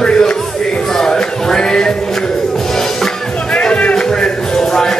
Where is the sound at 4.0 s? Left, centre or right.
Centre.